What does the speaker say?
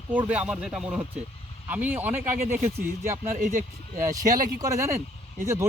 করবে আমার যেটা মনে হচ্ছে। আমি অনেক আগে দেখেছি যে আপনার এই যে শেয়ালে কি করে জানেন, এই যে।